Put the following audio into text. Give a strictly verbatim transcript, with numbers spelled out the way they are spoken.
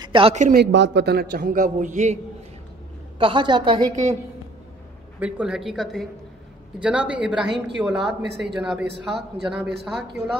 आखिर में एक बात बताना चाहूँगा, वो ये कहा जाता है कि बिल्कुल हकीकत है कि जनाब इब्राहिम की औलाद में से जनाब इसहाक, जनाब इसहाक की औलाद।